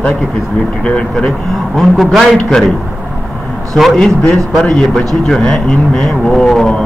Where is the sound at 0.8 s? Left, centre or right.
Centre.